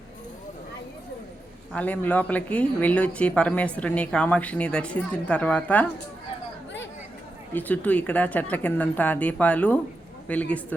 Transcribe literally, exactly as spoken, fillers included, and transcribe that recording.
ఆలయం లోపలికి వెళ్ళొచ్చి పరమేశ్వరుని, కామాక్షిని దర్శించిన తర్వాత ఈ చుట్టూ ఇక్కడ చెట్ల కిందంతా దీపాలు వెలిగిస్తూ.